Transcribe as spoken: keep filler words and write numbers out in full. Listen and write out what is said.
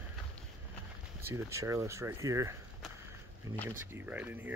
You see the chairlifts right here, and you can ski right in here.